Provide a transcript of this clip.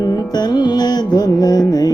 తల్లదొల్లనై.